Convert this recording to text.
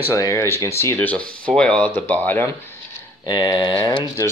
Insulator, as you can see, there's a foil at the bottom, and there's